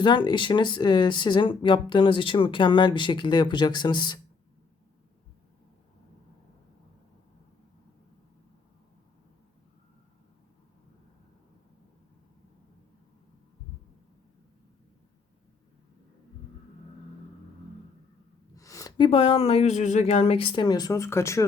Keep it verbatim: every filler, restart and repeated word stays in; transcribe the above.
Yüzden işiniz e, sizin yaptığınız için mükemmel bir şekilde yapacaksınız. Bir bayanla yüz yüze gelmek istemiyorsunuz, kaçıyorsunuz.